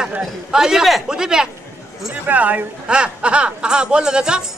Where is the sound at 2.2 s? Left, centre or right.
Right.